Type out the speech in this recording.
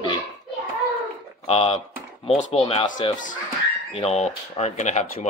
Most Bullmastiffs, you know, aren't going to have too much.